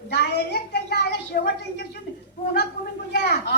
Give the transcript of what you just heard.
Direct त्याच्या आईला शेवटचं इंजेक्शन तोंडात कोंबीन तुझ्या.